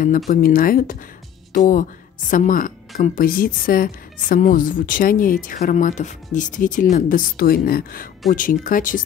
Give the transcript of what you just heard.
Напоминают, то сама композиция, само звучание этих ароматов действительно достойное, очень качественное.